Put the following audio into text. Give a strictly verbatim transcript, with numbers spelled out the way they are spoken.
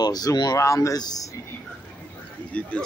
Zoom around this. You can.